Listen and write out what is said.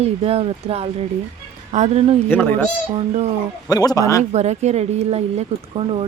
ಇದೆ ಅವ್ರ ಹತ್ರ ಆಲ್ರೆಡಿ. ಆದ್ರೂ ಇಲ್ಲಿ ಓಡಿಸ್ಕೊಂಡು ಮನೆಗೆ ಬರೋಕ್ಕೆ ರೆಡಿ ಇಲ್ಲ, ಇಲ್ಲೇ ಕುತ್ಕೊಂಡು.